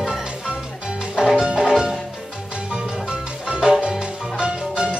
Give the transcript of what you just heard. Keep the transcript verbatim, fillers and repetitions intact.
(no speech)